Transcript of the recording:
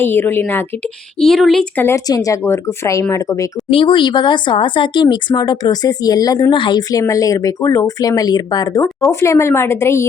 ಈರುಳ್ಳಿನ ಹಾಕಿಟ್ಟು ಈರುಳ್ಳಿ colour change ಆಗೋವರೆಗೂ ಫ್ರೈ ಮಾಡ್ಕೋಬೇಕು. ನೀವು ಇವಾಗ ಸಾಸ್ ಹಾಕಿ ಮಿಕ್ಸ್ ಮಾಡೋ ಪ್ರೋಸೆಸ್ ಎಲ್ಲದನ್ನು ಹೈ ಫ್ಲೇಮಲ್ಲೇ ಇರಬೇಕು, ಲೋ ಫ್ಲೇಮಲ್ಲಿ ಇರಬಾರ್ದು. ಲೋ ಫ್ಲೇಮಲ್ಲಿ ಮಾಡಿದ್ರೆ.